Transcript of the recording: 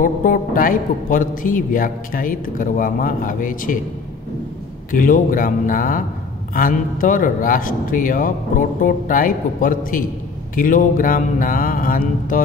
Prototype પરથી વ્યાખ્યાયિત કરવામાં આવે છે. કિલોગ્રામના આંતરરાષ્ટ્રીય પ્રોટોટાઇપ પરથી, કિલોગ્રામના આંતર.